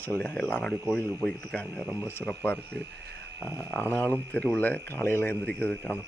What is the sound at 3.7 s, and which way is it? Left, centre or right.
Speech, left.